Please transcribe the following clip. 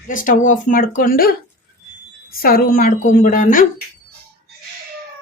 ಈಗ stove off ಮಾಡಿಕೊಂಡು serve ಮಾಡ್ಕೊಂಬಿಡೋಣ.